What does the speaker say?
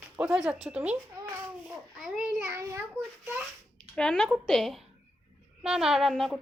কোথায় যাচ্ছ তুমি? আমি রান্না করতে। রান্না করতে? না না, রান্না করতে।